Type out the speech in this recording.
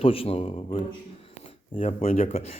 Точно ви. Точно. Я понял, дякую.